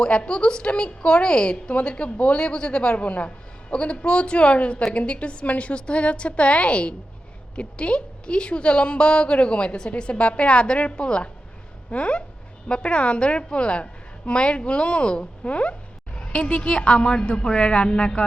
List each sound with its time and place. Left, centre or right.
0.0 s a woman's voice: left
16.1 s a sound: left
16.6 s a woman's voice: left